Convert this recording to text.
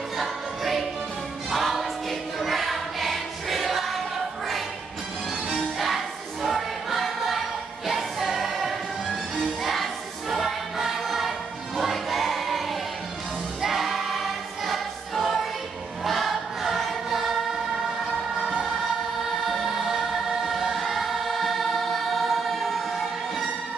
Up the creek, always kicked around and treated like a freak. That's the story of my life, yes sir. That's the story of my life, oy vey. That's the story of my life.